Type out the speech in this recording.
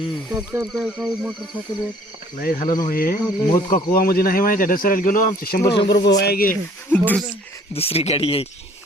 Tractor काही motorcycle. लय झालं ना हे. मौत का कुवामध्ये नाही माहिती आहे. दसऱ्याला गेलो, आमचे 100-100 रुपये वाया गेले. दुसरी गाडी येईल.